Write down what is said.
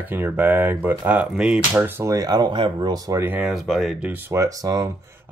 In your bag, but me personally, I don't have real sweaty hands, but I do sweat some.